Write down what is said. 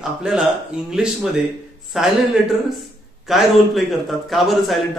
आपल्याला इंग्लिशमध्ये silent letters काय रोल प्ले करतात, का बरं सायलेंट?